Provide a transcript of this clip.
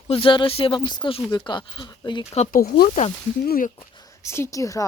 От зараз я вам скажу, яка погода, ну, скільки градусів.